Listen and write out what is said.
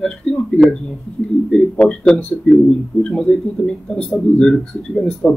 Acho que tem uma pegadinha aqui que ele pode estar no CPU input, mas ele tem também que estar no estado zero, porque se estiver no estado